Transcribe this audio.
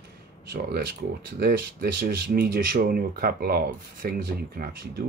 So let's go to this. This is me just showing you a couple of things that you can actually do.